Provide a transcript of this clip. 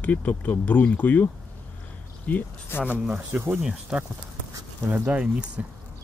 Тобто брунькою. І станом на сьогодні ось так от виглядає місце.